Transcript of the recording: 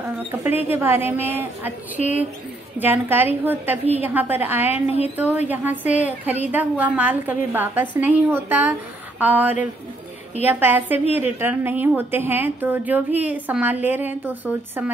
कपड़े के बारे में अच्छी जानकारी हो तभी यहाँ पर आए, नहीं तो यहाँ से ख़रीदा हुआ माल कभी वापस नहीं होता और या पैसे भी रिटर्न नहीं होते हैं। तो जो भी सामान ले रहे हैं तो सोच समझ।